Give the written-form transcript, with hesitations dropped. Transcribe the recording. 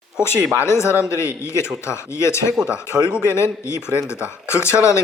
혹시 많은 사람들이 이게 좋다, 이게 최고다, 결국에는 이 브랜드다 극찬하는